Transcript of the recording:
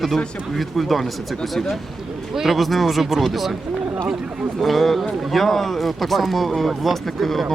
До відповідальності цих осіб. Треба з ними вже боротися. Я так само власник одного.